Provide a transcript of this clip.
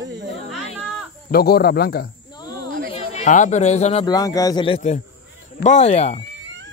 Dos gorras blancas. Ah, pero esa no es blanca, es celeste. Vaya.